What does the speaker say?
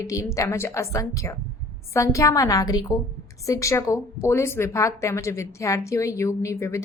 Team તેમજ અસંખ્ય સંખ્યામાં નાગરિકો, શિક્ષકો, પોલીસ વિભાગ તેમજ વિદ્યાર્થીઓએ યોગની વિવિધ.